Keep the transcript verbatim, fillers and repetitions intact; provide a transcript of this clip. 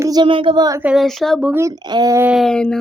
Hepinize merhaba arkadaşlar. Bugün ee, ne